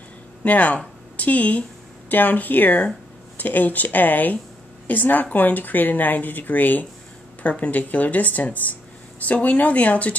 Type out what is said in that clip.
Now, T down here to HA is not going to create a 90-degree perpendicular distance. So we know the altitude.